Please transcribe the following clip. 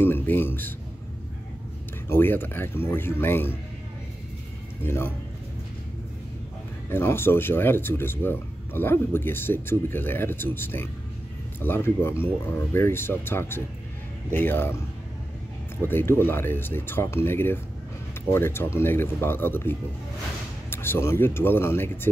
Human beings. And we have to act more humane, you know. And also, it's your attitude as well. A lot of people get sick too because their attitudes stink. A lot of people are very self-toxic. They what they do a lot is they talk negative, or they're talking negative about other people. So when you're dwelling on negativity,